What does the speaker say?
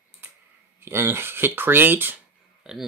And hit create. And